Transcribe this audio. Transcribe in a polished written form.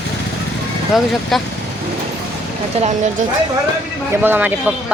बघू शकता. चला, अंदर जाऊ. हे बघा माझे पप्पा.